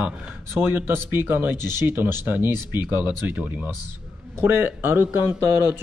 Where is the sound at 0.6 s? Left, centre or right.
Right.